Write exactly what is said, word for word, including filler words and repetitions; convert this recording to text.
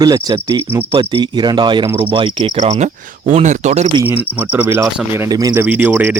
லட்சத்தி முப்பத்தி இரண்டாயிரம் ரூபாய் கேட்குறாங்க. ஓனர் தொடர்பு எண் மற்றும் விலாசம் இரண்டுமே இந்த வீடியோவுடைய.